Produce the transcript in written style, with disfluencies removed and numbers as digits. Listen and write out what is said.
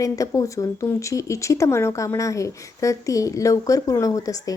पोहोचून तुमची इच्छित मनोकामना आहे तर ती लवकर पूर्ण होत असते.